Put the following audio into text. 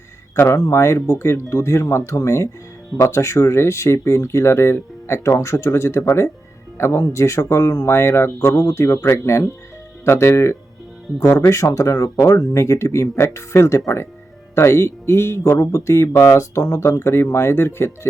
কারণ মায়ের বুকের দুধের মাধ্যমে বাচ্চার শরীরে সেই পেইন কিলারের একটা অংশ চলে যেতে পারে এবং যে সকল মায়েরা গর্ভবতী বা প্রেগন্যান্ট তাদের গর্ভের সন্তানের উপর নেগেটিভ ইম্প্যাক্ট ফেলতে পারে। তাই এই গর্ভবতী বা স্তন্যদানকারী মায়েদের ক্ষেত্রে।